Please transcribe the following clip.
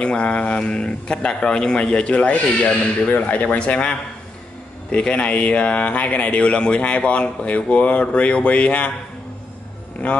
Nhưng mà khách đặt rồi nhưng mà giờ chưa lấy thì giờ mình review lại cho bạn xem ha. Thì cái này hai cái này đều là 12V hiệu của Ryobi ha. Nó.